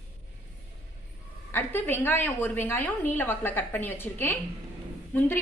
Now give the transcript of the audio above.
அடுத்து வெங்காயம், ஒரு வெங்காயம் நீல வாக்கில் கட் பண்ணி வச்சுருக்கேன். முந்திரி.